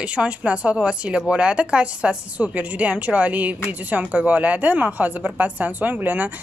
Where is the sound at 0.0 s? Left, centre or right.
Centre.